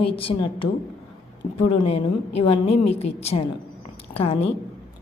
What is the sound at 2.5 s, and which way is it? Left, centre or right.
A woman's voice, left.